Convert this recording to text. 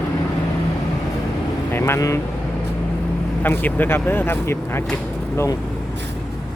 ให้มัน ทำคลิปด้วยครับเด้อทำคลิปหาคลิปลง